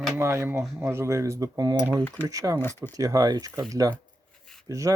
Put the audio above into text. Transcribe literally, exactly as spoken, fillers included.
Ми маємо можливість з допомогою ключа. У нас тут є гаєчка для піджаття.